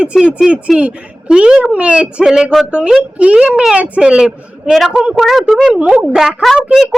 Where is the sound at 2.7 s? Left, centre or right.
Centre.